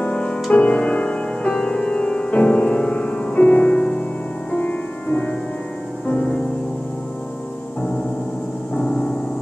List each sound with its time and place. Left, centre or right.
0.0 s music: left
8.7 s piano: centre